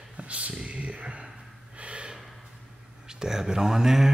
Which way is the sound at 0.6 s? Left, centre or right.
Right.